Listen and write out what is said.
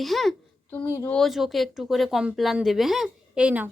হ্যাঁ, তুমি রোজ ওকে একটু করে কমপ্লান দেবে। হ্যাঁ, এই নাও।